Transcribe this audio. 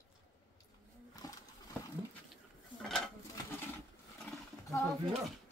خلاص.